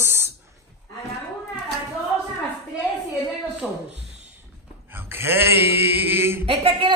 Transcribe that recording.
A la 1, a las 2, a las 3, cierren los ojos. Ok. Esta quiere.